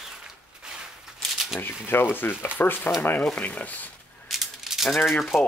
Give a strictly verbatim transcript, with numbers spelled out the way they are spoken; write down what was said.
As you can tell, this is the first time I am opening this. And there are your poles.